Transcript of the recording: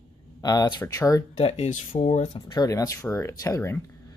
That's for charge. That's not for charging, that's for tethering.